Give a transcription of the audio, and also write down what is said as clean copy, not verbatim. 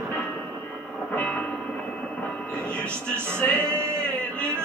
They used to say, little.